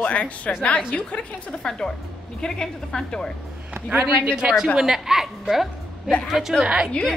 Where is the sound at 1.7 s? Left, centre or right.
Centre.